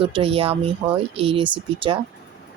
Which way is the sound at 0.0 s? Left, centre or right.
Centre.